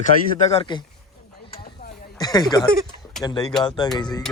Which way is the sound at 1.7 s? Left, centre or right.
Left.